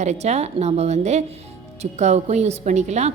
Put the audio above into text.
அரைச்சா நம்ம வந்து சுக்காவுக்கும் யூஸ் பண்ணிக்கலாம்.